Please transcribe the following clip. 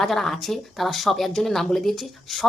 যারা আছে তারা সব একজনের নাম বলে দিয়েছি, সব।